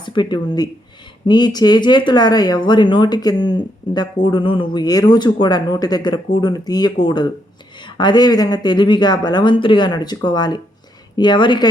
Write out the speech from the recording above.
రాసిపెట్టి ఉంది. నీ చేజేతులారా ఎవ్వరి నోటి కింద కూడును నువ్వు ఏ రోజు కూడా నోటి దగ్గర కూడును తీయకూడదు. అదేవిధంగా తెలివిగా బలవంతుడిగా నడుచుకోవాలి. ఎవరికైనా.